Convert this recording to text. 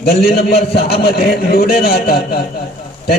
गल्ली नंबर 6 मध्ये लोढे राहतात.